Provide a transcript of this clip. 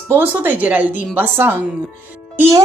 Esposo de Geraldine Bazán. Y